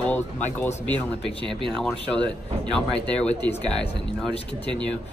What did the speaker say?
My goal is to be an Olympic champion. I want to show that, you know, I'm right there with these guys and, you know, just continue.